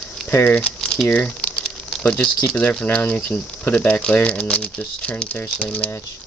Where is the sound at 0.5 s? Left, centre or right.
Centre.